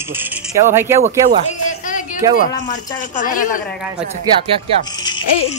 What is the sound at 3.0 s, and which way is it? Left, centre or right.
Speech, left.